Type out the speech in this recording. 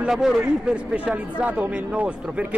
Un lavoro iper specializzato come il nostro, perché